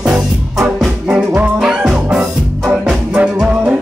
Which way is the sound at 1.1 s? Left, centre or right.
Right.